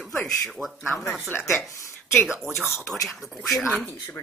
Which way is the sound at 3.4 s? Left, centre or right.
Centre.